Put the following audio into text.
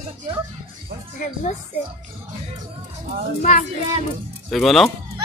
É você. Magrelo. Pegou não?